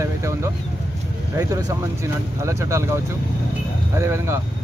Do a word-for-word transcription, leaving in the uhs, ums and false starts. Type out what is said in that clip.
ఏవైతే ఉందో రైతులకు సంబంధించిన నల్ల చట్టాలు కావచ్చు, అదేవిధంగా.